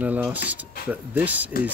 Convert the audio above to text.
Last, but this is